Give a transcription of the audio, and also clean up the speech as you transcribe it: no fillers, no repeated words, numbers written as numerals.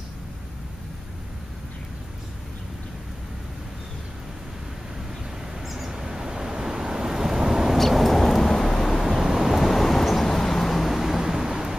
(no speech)